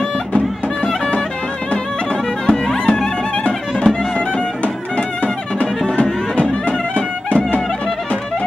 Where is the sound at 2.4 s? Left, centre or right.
Centre.